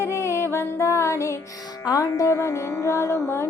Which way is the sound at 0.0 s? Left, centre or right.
Left.